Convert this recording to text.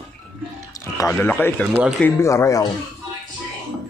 Kadalaki, ito mo ang TV arayaw.